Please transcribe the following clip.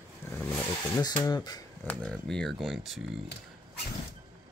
And I'm going to open this up, and then we are going to